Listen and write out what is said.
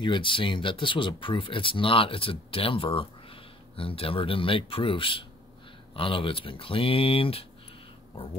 You had seen that this was a proof. It's not. It's a Denver. And Denver didn't make proofs. I don't know if it's been cleaned or